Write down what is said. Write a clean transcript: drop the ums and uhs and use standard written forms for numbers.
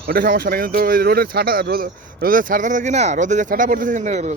ওটা সমস্যা না, কিন্তু ওই রোডের ছাটা, রোদের ছাটা কি না, রোদের যে ছাটা পড়তেছে।